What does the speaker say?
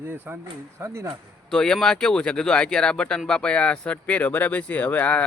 એ ચાંદીના છે. તો એમાં કેવું છે કે જો અત્યારે આ બટન બાપાએ આ શર્ટ પહેર્યો, બરાબર છે. હવે આ.